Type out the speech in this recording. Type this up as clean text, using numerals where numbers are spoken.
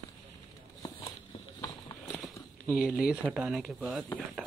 ये लेस हटाने के बाद ये हटा।